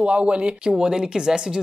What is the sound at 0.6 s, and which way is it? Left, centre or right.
Speech, centre.